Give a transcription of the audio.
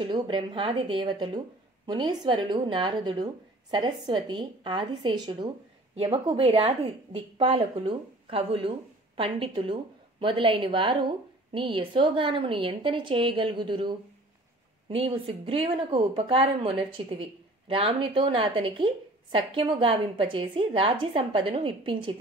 బ్రహ్మాది దేవతలు, మునీశ్వరులు, నారదుడు, సరస్వతి, ఆదిశేషుడు, యమకుబేరాది దిక్పాలకులు, కవులు, పండితులు మొదలైన వారు నీ యశోగానమును ఎంతని చేయగలుగుదురు? నీవు సుగ్రీవునకు ఉపకారం మొనర్చితివి. రామునితో నాతనికి సఖ్యము గావింపచేసి రాజ్య సంపదను విప్పించితివి.